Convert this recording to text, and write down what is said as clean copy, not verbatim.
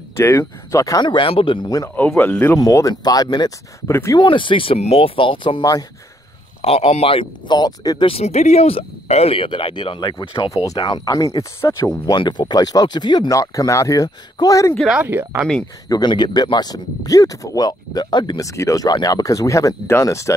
Do. So I kind of rambled and went over a little more than 5 minutes. But if you want to see some more thoughts on my thoughts, there's some videos earlier that I did on Lake Wichita Falls Down. I mean, it's such a wonderful place. Folks, if you have not come out here, go ahead and get out here. I mean, you're going to get bit by some beautiful, well, they're ugly mosquitoes right now because we haven't done a study.